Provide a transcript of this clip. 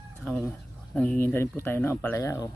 Saka nanghingi na rin po tayo ng ampalaya. Oh.